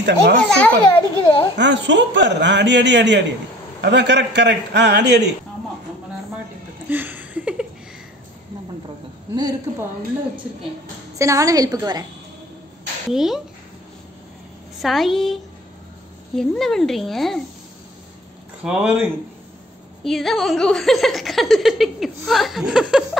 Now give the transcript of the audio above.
தங்கம் super. ஆ super. அடி அடி அடி அடி அடி. அதான் கரெக்ட் கரெக்ட். ஆ அடி அடி. ஆமா, ரொம்ப நேரமா கட்டிட்டு இருக்கேன். என்ன பண்றது, இன்னும் இருக்குப்பா, உள்ள வச்சிருக்கேன். சரி, நானும் ஹெல்ப்புக்கு வரேன். ஏ சாயி, என்ன பண்றீங்க? கலரிங். இதுதான் உங்க ஊர்ல கலரிங்.